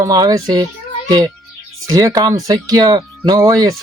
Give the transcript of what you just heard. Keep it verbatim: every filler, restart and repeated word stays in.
આવે છે કે જે કામ શક્ય ન હોય.